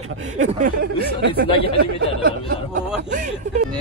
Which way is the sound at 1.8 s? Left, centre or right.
Right.